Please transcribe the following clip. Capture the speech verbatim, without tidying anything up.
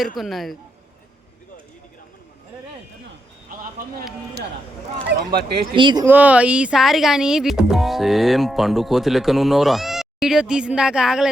ఏరుకున్నారు. ఇదిగో ఈసారి కానీ సేమ్ పండు కోతి లెక్కనున్నావురా. వీడియో తీసిన దాకా ఆగలేదు.